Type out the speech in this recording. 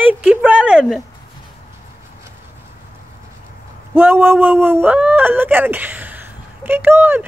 Keep running. Whoa, whoa, whoa, whoa, whoa. Look at it. Keep going.